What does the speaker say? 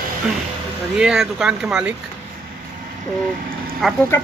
और ये है दुकान के मालिक। तो आपको कब